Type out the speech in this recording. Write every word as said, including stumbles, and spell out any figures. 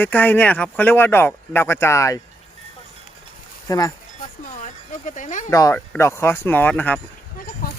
ใกล้ๆเนี่ยครับเขาเรียกว่าดอกดาวกระจาย ใช่ไหม คอสมอสเราก็แต่น่า ดอกดอกคอสมอสนะครับ น่าจะคอส